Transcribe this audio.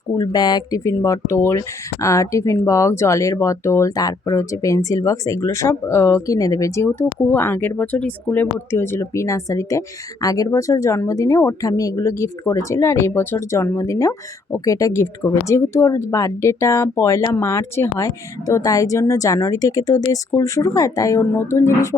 School bag, tiffin বোতল, tiffin box, জলের বোতল, তারপরে হচ্ছে পেন্সিল বক্স, এগুলো সব কিনে দেবে। যেহেতু কুহু আগের বছর স্কুলে ভর্তি হয়েছিল প্রি নার্সারিতে, আগের বছর জন্মদিনে ওর ঠাম্মি এগুলো গিফট করেছিল, আর এবছর জন্মদিনেও ওকে এটা গিফট করবে। যেহেতু ওর বার্থডেটা 1 মার্চে হয়, তো তাই জন্য জানুয়ারি থেকে তো ওদের স্কুল শুরু হয়, তাই ওর নতুন জিনিস।